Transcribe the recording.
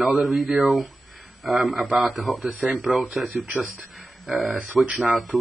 Another video about the same process. You just switch now to